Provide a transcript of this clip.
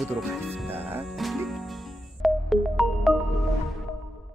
보도록 하겠습니다. 클릭.